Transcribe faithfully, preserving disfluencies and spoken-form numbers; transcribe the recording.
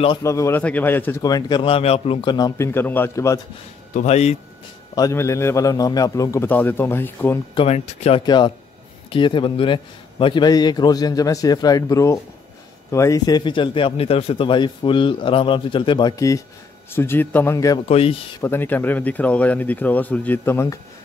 Last blog में बोला था कि भाई अच्छे से कमेंट करना, मैं आप लोगों का नाम पिन करूंगा आज के बाद। तो भाई आज मैं लेने वाला हूँ नाम, मैं आप लोगों को बता देता हूँ भाई कौन कमेंट क्या क्या किए थे बंदू ने। बाकी भाई एक रोज़ अंजम है, safe ride bro, तो भाई सेफ ही चलते हैं अपनी तरफ से, तो भाई फुल आराम आराम से चलते हैं। बाकी सुजीत तमंग है, कोई पता नहीं कैमरे में दिख रहा होगा या नहीं दिख रहा होगा, सुजीत तमंग।